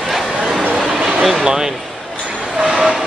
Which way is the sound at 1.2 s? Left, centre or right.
Centre.